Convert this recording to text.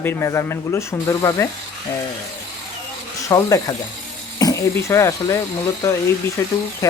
মেজারমেন্টগুলো সুন্দরভাবে সল দেখা যায়। এই বিষয়ে আসলে মূলত এই বিষয়টুকু খেয়াল।